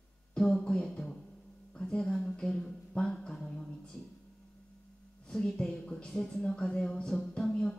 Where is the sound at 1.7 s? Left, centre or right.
Centre.